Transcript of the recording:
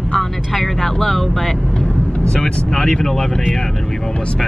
On a tire that low, but. So it's not even 11 a.m. and we've almost spent